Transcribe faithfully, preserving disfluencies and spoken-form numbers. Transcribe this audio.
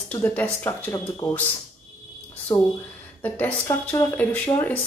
To the test structure of the course. So the test structure of EduSure is